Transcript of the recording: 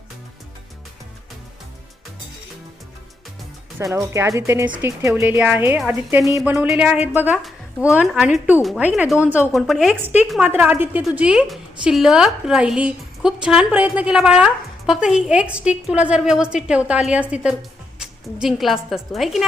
चला, ओके. आदित्यने स्टिक ठेवलेली आहे. आदित्यने बनवलेले आहेत बघा 1 आणि 2, आहे की नाही, दोन चौकोन, पण एक स्टिक मात्र आदित्य तुझी शिल्लक राहिली. खूप छान प्रयत्न केला बाळा. फक्त ही एक स्टिक तुला जर व्यवस्थित ठेवता आली असती तर जिंकला असतास तू, आहे की नाही?